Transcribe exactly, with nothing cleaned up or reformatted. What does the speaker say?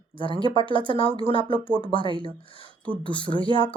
जरांगे पाटलाचं नाव घेऊन आपलं पोट भरायलं. तू दुसरंही.